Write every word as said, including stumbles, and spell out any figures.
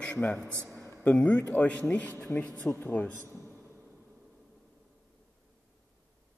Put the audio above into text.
Schmerz. Bemüht euch nicht, mich zu trösten.